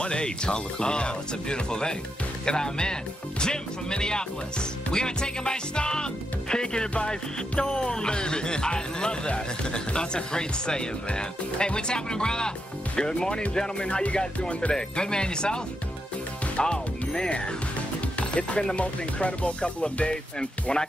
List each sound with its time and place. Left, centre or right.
0.0 s speech: left
13.6 s music: left
14.1 s speech: left
18.2 s music: left